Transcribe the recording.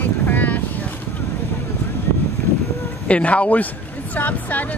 Crash. And how was? It stopped suddenly.